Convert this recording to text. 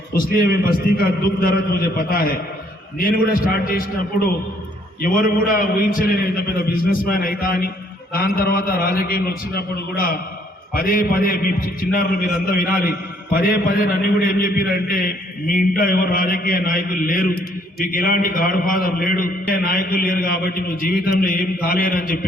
उसलिए मैं बस्ती का दुख दर्द मुझे पता है. నేను కూడా స్టార్ట్ చేసినప్పుడు ఎవరు కూడా ఊహించలేని ఇంత పెద్ద బిజినెస్ మ్యాన్ అవుతా అని. దాని తర్వాత రాజకీయంలో వచ్చినప్పుడు కూడా పదే పదే, మీ చిన్నారులు మీరంతా వినాలి, పదే పదే నన్ను కూడా ఏం చెప్పారంటే, మీ ఇంట్లో ఎవరు రాజకీయ నాయకులు లేరు, మీకు ఎలాంటి గాడ్ ఫాదర్ లేడు, నాయకులు లేరు, కాబట్టి నువ్వు జీవితంలో ఏం కాలేరని చెప్పి.